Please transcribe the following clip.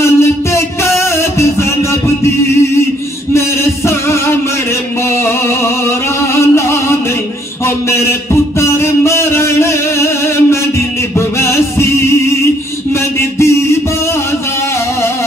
ते कैद ज़ैनब दी मेरे सामने मोरा ला नहीं, ओ मेरे पुत्र मरण मेरी निभ वैसी, मेरी दी बाजार।